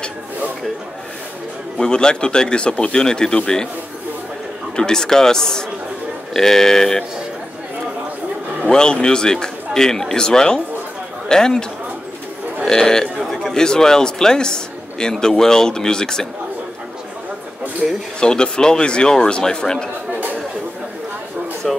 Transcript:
Okay. We would like to take this opportunity, Dubi, to discuss world music in Israel and Israel's place in the world music scene. Okay. So the floor is yours, my friend. So.